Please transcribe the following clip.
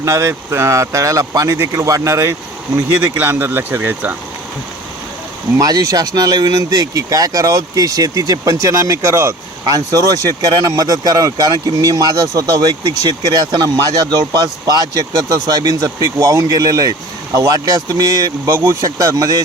आहे, तळ्याला पाणी देखील वाढणार आहे, म्हणून हे देखील अंदाज लक्षात घ्यायचा. माझी शासनाला विनंती आहे की काय करावं की शेतीचे पंचनामे करावं आणि सर्व शेतकऱ्यांना मदत करावं, कारण की मी माझा स्वतः वैयक्तिक शेतकरी असताना माझ्या जवळपास 5 एकरचं सोयाबीनचं पीक वाहून गेलेलं आहे. वाटल्यास तुम्ही बघू शकता, म्हणजे.